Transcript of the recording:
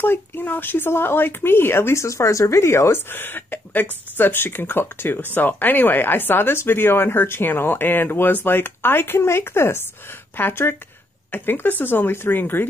Like, you know, she's a lot like me, at least as far as her videos, except she can cook too. So anyway, I saw this video on her channel and was like, I can make this. Patrick, I think this is only 3 ingredients.